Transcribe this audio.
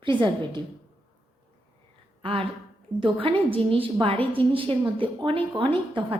Preservative. আর দোকানের জিনিস, বাড়ির জিনিসের মধ্যে অনেক অনেক তফাৎ।